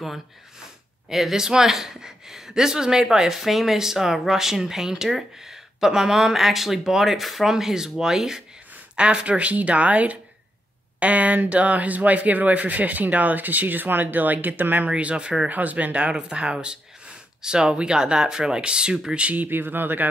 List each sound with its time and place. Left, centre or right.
1.0 s speech: centre
8.9 s speech: right
14.9 s speech: right
15.5 s speech: right